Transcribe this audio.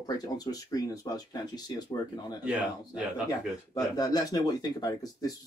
It onto a screen as well, so you can actually see us working on it as well. So, yeah, that'd be good. But let us know what you think about it, because this